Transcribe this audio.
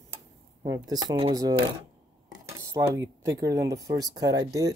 This one was slightly thicker than the first cut I did.